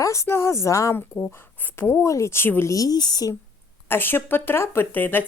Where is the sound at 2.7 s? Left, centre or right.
Left.